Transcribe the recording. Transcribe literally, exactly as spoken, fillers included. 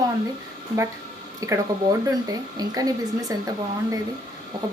బాగుంది. బట్ ఇక్కడ ఒక బోర్డు ఉంటే ఇంకా నీ బిజినెస్ ఎంత బాగుండేది. ఒక.